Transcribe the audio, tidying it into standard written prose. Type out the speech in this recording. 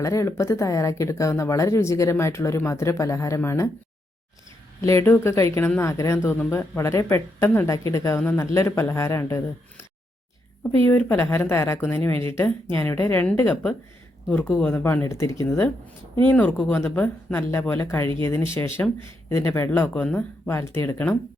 വളരെ എളുപ്പത്തിൽ തയ്യാറാക്കിയെടുക്കാവുന്ന വളരെ രുചികരമായിട്ടുള്ളൊരു മധുര പലഹാരമാണ്. ലഡുവൊക്കെ കഴിക്കണം എന്ന് ആഗ്രഹം തോന്നുമ്പോൾ വളരെ പെട്ടെന്ന് ഉണ്ടാക്കിയെടുക്കാവുന്ന നല്ലൊരു പലഹാരമാണ് ഇത്. അപ്പോൾ ഈ ഒരു പലഹാരം തയ്യാറാക്കുന്നതിന് വേണ്ടിയിട്ട് ഞാനിവിടെ 2 കപ്പ് നുറുക്ക് ഗോതമ്പാണ് എടുത്തിരിക്കുന്നത്. ഇനി ഈ നുറുക്ക് ഗോതമ്പ് നല്ലപോലെ കഴുകിയതിന് ശേഷം ഇതിന്റെ വെള്ളമൊക്കെ ഒന്ന് വാഴ്ത്തിയെടുക്കണം.